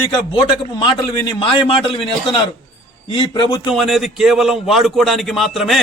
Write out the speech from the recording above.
బూటకపు మాటలు విని, మాయ మాటలు విని వెళ్తున్నారు. ఈ ప్రభుత్వం అనేది కేవలం వాడుకోవడానికి మాత్రమే.